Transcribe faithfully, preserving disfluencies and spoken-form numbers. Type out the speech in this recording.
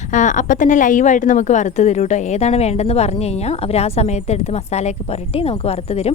അപ്പം തന്നെ ലൈവായിട്ട് നമുക്ക് വറുത്ത് തരും കേട്ടോ. ഏതാണ് വേണ്ടതെന്ന് പറഞ്ഞു കഴിഞ്ഞാൽ അവർ ആ സമയത്ത് എടുത്ത് മസാലയൊക്കെ പുരട്ടി നമുക്ക് വറുത്ത് തരും.